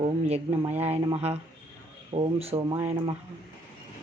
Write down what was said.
ఓం యజ్ఞమయాయ నమః. ఓం సోమాయ నమః.